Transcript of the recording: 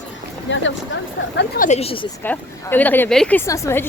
안녕하세요. 혹시 산타가 돼주실 수 있을까요? 여기다 그냥 Merry Christmas만.